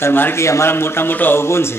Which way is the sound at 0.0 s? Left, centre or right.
Left.